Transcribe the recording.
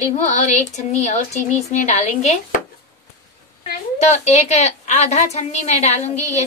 हूँ और एक छन्नी और चीनी इसमें डालेंगे। तो एक आधा छन्नी मैं डालूंगी ये।